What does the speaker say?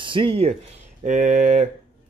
Cia.